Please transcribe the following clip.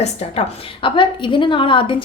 ബെസ്റ്റാട്ടോ. അപ്പോൾ ഇതിനെ നമ്മൾ ആദ്യം.